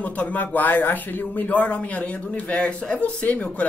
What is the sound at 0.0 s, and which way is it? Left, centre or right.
Speech, left.